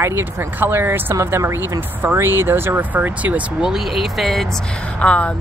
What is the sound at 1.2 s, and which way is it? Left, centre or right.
Speech, right.